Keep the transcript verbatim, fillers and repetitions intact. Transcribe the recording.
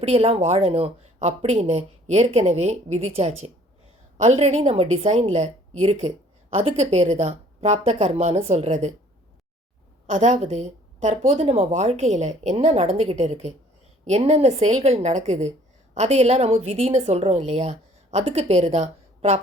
எப்படியெல்லாம் வாழணும் அப்படின்னு ஏற்கனவே விதிச்சாச்சு. ஆல்ரெடி நம்ம டிசைனில் இருக்குது. அதுக்கு பேர் தான் பிராப்த கர்மான்னு சொல்கிறது. அதாவது தற்போது நம்ம வாழ்க்கையில் என்ன நடந்துக்கிட்டு இருக்குது, என்னென்ன செயல்கள் நடக்குது, அதையெல்லாம் நம்ம விதின்னு சொல்கிறோம் இல்லையா? அதுக்கு பேர் தான் பிராப்த.